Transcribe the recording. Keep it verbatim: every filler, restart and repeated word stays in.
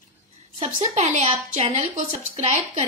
सबसे पहले आप चैनल को सब्सक्राइब करें।